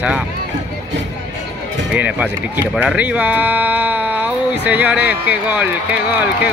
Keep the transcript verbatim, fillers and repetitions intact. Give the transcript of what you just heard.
Viene pase Piquito por arriba. Uy, señores, qué gol, qué gol, qué gol.